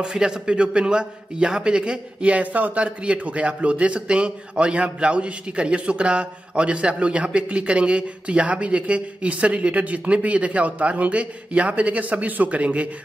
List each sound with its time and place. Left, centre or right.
0.0 s a man's voice: centre
2.2 s a man's voice: right